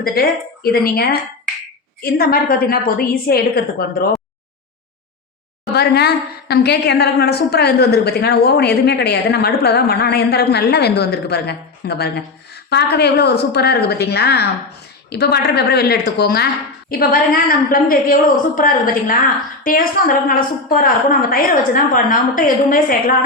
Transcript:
எடுத்துட்டு இதை நீங்கள் இந்த மாதிரி பார்த்தீங்கன்னா போதும், ஈஸியாக எடுக்கிறதுக்கு வந்துடும். பாருங்க, நம்ம கேக் எந்த அளவுக்கு நல்லா சூப்பராக வெந்து வந்திருக்கு பார்த்தீங்களா. ஓவன் எதுவுமே கிடையாது, நம்ம அடுப்பில் தான் பண்ணோம். ஆனால் எந்த அளவுக்கு நல்லா வெந்து வந்திருக்கு பாருங்க. இங்கே பாருங்க, பார்க்கவே எவ்வளோ ஒரு சூப்பராக இருக்குது பார்த்தீங்களா. இப்போ பட்டர் பேப்பரை வெளில எடுத்துக்கோங்க. இப்போ பாருங்க, நம்ம ப்ளம் கேக் எவ்வளோ ஒரு சூப்பராக இருக்குது பார்த்தீங்களா. டேஸ்ட்டும் அந்த அளவுக்கு நல்லா சூப்பராக இருக்கும். நம்ம தயிரை வச்சு தான் பண்ணோம், முட்டை எதுவுமே சேர்க்கலாம்.